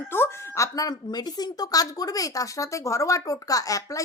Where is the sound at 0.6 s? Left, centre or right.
Left.